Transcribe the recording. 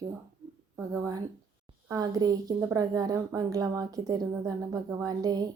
ഭഗവാൻ ആഗ്രഹിക്കുന്ന പ്രകാരം മംഗളമാക്കി തരുന്നതാണ് ഭഗവാന്റെ.